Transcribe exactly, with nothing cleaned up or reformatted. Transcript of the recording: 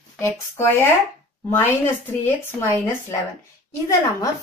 X square minus three x minus eleven. இதை நம்ம.